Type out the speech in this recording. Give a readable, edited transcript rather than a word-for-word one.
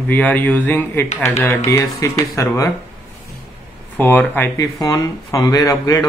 We are using it as a DHCP server for IPhone firmware upgrade.